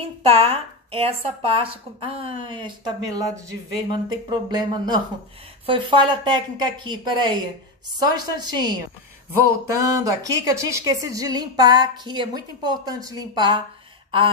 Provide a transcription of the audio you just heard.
Pintar essa parte com... Ai, está melado de vez, mas não tem problema não. Foi falha técnica aqui, peraí. Só um instantinho. Voltando aqui, que eu tinha esquecido de limpar aqui. É muito importante limpar.